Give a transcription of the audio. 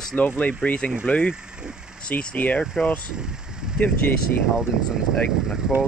This lovely breezing blue CC Aircross. Give JC Halldinsson's Eglinton a call